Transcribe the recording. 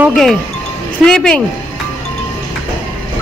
Okay, sleeping.